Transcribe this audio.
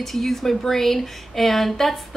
To use my brain, and that's the